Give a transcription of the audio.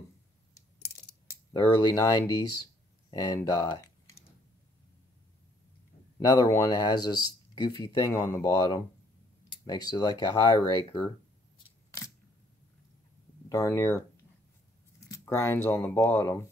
The early 90s. And another one that has this goofy thing on the bottom. Makes it like a Hyraker. Darn near grinds on the bottom.